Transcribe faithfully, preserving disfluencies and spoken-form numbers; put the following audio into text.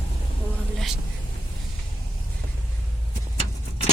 Ola bilər.